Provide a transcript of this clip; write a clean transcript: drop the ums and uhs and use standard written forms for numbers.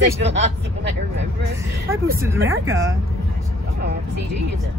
Like the last one I remember. I posted in America. Oh, so you do use it?